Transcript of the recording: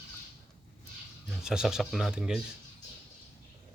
Yan, sasaksak natin guys.